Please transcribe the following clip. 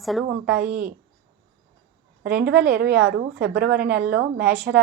ఉంటాయి. 2026 ఫిబ్రవరి నెలలో మేషరాశి.